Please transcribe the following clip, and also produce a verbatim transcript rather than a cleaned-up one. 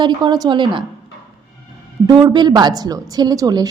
করা চলে না। ডোরবেল বাজলো, ছেলে চলে।